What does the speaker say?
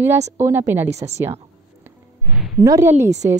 Recibirás una penalización. No realices